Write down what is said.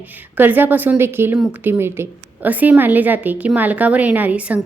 कर्जापासून देखील मुक्ती मिळते. असे मानले जाते की मालकावर येणारी संकट.